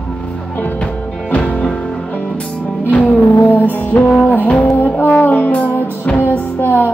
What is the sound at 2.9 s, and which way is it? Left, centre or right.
Music, left.